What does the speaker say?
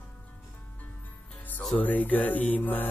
それが今。